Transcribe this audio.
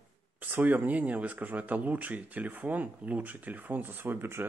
Свое мнение выскажу, это лучший телефон за свой бюджет.